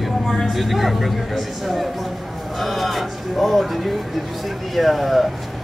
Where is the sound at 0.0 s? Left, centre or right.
Centre.